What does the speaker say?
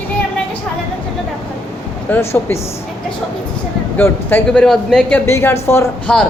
আমরা এটা সাজানোর জন্য ব্যবহার করি। Showpiece. একটা শোপিস হিসেবে। Good, thank you very much. Make a big hands for her.